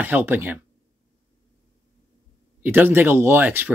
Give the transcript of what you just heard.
Helping him. It doesn't take a law expert.